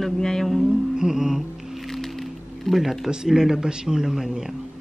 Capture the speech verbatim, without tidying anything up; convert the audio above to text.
Niya yung... Mm-mm. Balat, tapos ilalabas yung laman niya.